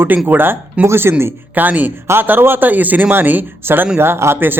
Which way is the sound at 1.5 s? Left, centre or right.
Right.